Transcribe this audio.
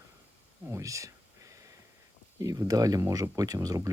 Ось. І вдалі, може, потім зроблю.